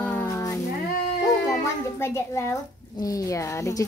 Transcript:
Momon bajak laut. Iya, dicuci.